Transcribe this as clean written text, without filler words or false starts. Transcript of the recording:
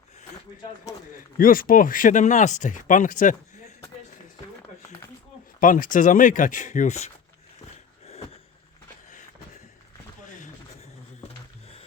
Już po 17. Pan chce zamykać już.